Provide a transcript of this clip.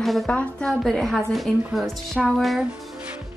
I have a bathtub, but it has an enclosed shower.